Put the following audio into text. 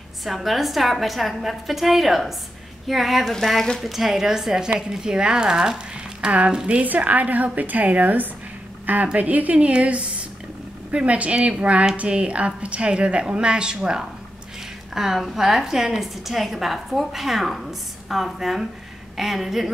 So I'm going to start by talking about the potatoes. Here I have a bag of potatoes that I've taken a few out of. These are Idaho potatoes, but you can use pretty much any variety of potato that will mash well. What I've done is to take about 4 pounds of them, and I didn't